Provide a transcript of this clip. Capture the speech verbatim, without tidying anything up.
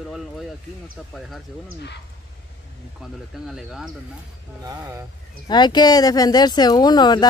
Hoy aquí no está para dejarse uno ni, ni cuando le están alegando, nada. Nada. Hay que defenderse uno, ¿verdad?